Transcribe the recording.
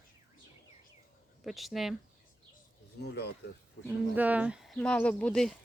Почнемо. З нуля теж починати. Да, мало буде.